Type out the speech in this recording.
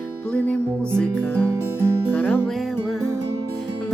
Плине музика, каравела.